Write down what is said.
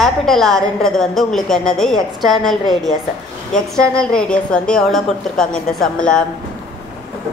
Capital ஆருன்றது வந்து உங்களுக்கு என்னது? External radius. External radius வந்து எவ்வளோ கொடுத்துருக்காங்க இந்த சம்மில்?